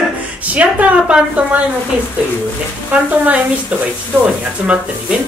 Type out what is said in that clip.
シアターパントマイムフェスというね、パントマイミストが一堂に集まってのイベン